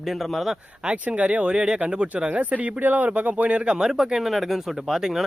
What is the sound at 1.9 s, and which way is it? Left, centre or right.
Speech, right.